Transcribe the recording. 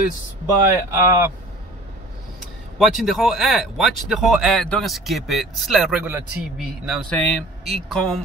It's by watching the whole ad. Watch the whole ad. Don't skip it. It's like regular TV. You know what I'm saying? It come.